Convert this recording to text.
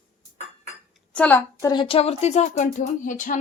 चला तर ह्याच्यावरती झाकण ठेवून हे छान.